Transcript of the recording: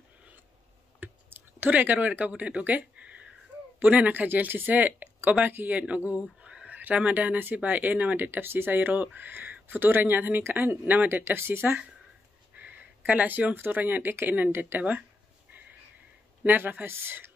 Ture garuu erga buna dhuge buna na kajeelchisee qobaa kiyyeen dhuguu. Ramadaanas baay'ee nama dadhabsiisa, yeroo fuxuura nyaatanii ka'an nama dadhabsiisa. Kalaasiyoon fuxuura nyaadhee ka'e nan dadhaba. Nan rafas.